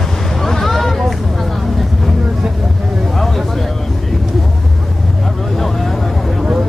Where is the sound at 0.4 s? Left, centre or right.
Centre.